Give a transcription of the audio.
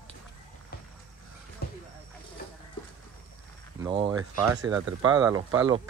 No es fácil la trepada, los palos.